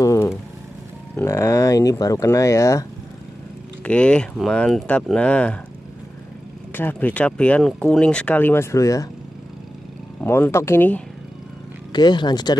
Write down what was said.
Nah, ini baru kena ya. Oke, mantap. Nah, cabe-cabean kuning sekali Mas Bro ya. Montok ini. Oke, lanjut cari.